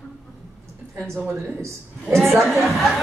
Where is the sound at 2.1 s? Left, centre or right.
Centre.